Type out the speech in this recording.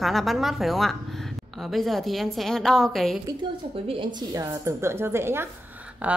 Khá là bắt mắt phải không ạ? Bây giờ thì em sẽ đo cái kích thước cho quý vị anh chị tưởng tượng cho dễ nhá.